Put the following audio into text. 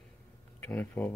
24.